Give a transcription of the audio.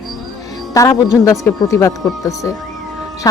তারা পর্যন্ত আজকে প্রতিবাদ করতেছে।